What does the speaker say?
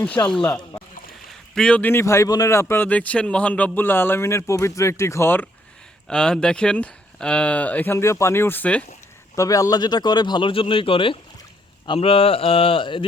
ইনশাআল্লাহ। প্রিয় দিনী ভাই বোনেরা, আপনারা দেখছেন মহান রাব্বুল আলামিনের পবিত্র একটি ঘর। দেখেন, এখান দিয়ে পানি উঠছে, তবে আল্লাহ যেটা করে ভালোর জন্যই করে। আমরা এদিক।